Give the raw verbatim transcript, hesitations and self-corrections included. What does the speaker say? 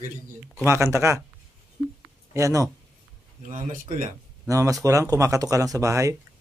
Galing yan. Kumakanta ka? Eh ano? Namamasko lang. Namamasko lang? Kumakatok ka lang sa bahay?